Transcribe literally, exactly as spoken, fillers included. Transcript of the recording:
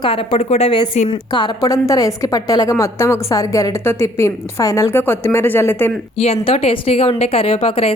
కారపొడి కూడా వేసి కారపొడి అంతా రైస్కి పట్టేలాగా మొత్తం ఒకసారి గరిటెతో తిప్పి ఫైనల్గా కొత్తిమీర జల్లితే ఎంతో టేస్టీగా ఉండే కరివేపాకు రైస్.